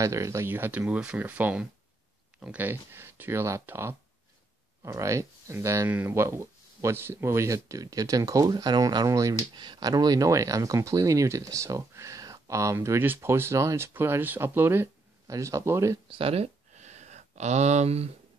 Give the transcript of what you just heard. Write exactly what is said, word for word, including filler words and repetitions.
Either. Like you have to move it from your phone, okay, to your laptop. All right, and then what? What's what would you have to do? Do you have to encode? I don't. I don't really. I don't really know any. I'm completely new to this. So, um, do I just post it on? I just put. I just upload it. I just upload it. Is that it? Um.